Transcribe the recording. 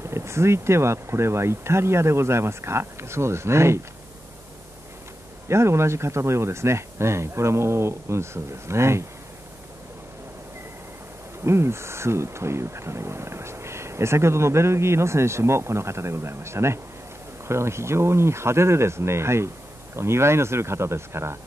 続いてはこれはイタリアでございますか。そうですね。はい、やはり同じ方のようですね。これもウンスーですね。はい、ウンスーという方でございました。先ほどのベルギーの選手もこの方でございましたね。これは非常に派手でですね、はい、見栄えのする方ですから。